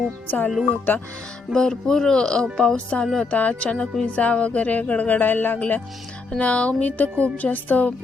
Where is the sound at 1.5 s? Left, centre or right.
Centre.